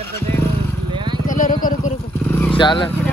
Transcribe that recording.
चलो रुको रुको रुको। चल।